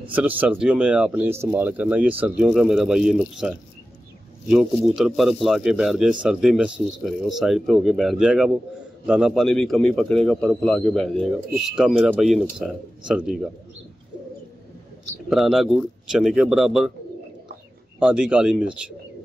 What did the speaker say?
सिर्फ सर्दियों में आपने इस्तेमाल करना। ये सर्दियों का मेरा भाई ये नुस्खा है। जो कबूतर पर फैला के बैठ जाए, सर्दी महसूस करे और साइड पे होके बैठ जाएगा, वो दाना पानी भी कमी पकड़ेगा, पर फैला के बैठ जाएगा, उसका मेरा भाई ये नुस्खा है सर्दी का। पुराना गुड़ चने के बराबर, आधी काली मिर्च।